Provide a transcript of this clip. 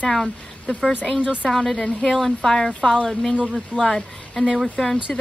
Sound. The first angel sounded, and hail and fire followed, mingled with blood, and they were thrown to